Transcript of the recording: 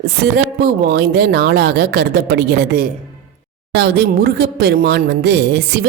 சிறப்பு வாய்ந்த நாளாக கருதப்படுகிறது. அதாவது முருகப்பெருமான் சிவ.